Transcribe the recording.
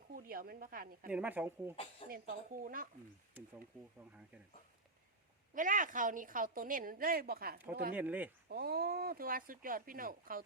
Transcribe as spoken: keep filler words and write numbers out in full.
คู่เดียวแม่นบ่ค่ะนี่ค่ะ นี่มันสองคู่ เน้นสองคู่เนาะ อืมเป็นสองคู่สองหางแค่นั้น เวลาเขานี่เขาตัวเน้นเลยบ่ค่ะ เขาตัวเน้นเลย โอ้ถือว่าสุดยอดพี่น้องเขา